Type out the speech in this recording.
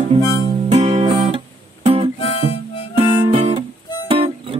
(no speech)